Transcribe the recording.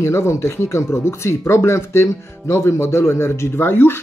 Nową technikę produkcji i problem w tym nowym modelu Energy 2 już